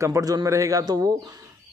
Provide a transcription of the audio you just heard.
Comfort zone में रहेगा तो वो।